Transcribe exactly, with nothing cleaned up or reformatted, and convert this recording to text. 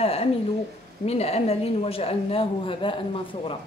عملوا من عمل وجعلناه هباء منثورا.